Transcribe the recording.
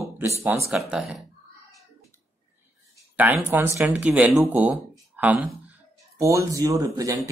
Response करता है। Time constant की वैल्यू को हम पोल जीरो।